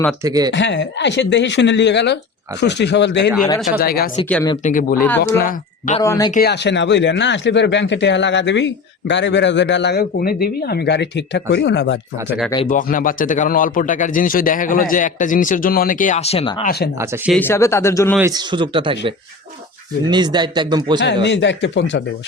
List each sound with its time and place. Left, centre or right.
0.2 s speech: centre
0.5 s speech: left
6.0 s speech: centre
6.3 s speech: left
12.6 s speech: left
17.3 s speech: centre
18.2 s speech: centre
21.0 s speech: left